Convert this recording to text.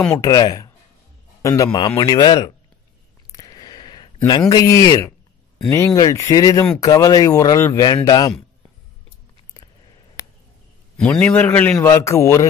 முற்ற அந்த மாமுனிவர், நங்கையீர், நீங்கள் சிறிதும் கவலை உறல் வேண்டாம். முனிவர்களின் வாக்கு ஒரு